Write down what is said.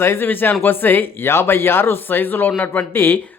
Size విషయానికి వస్తే 56 సైజులో ఉన్నటువంటి.